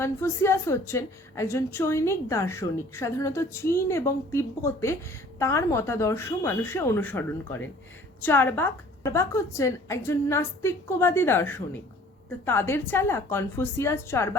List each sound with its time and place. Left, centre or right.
0.0 s a woman's voice: centre